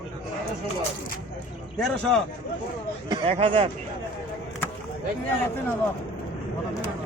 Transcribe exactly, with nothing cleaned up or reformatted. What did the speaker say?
তেরোশো। এক হাজার। তিন হাজার।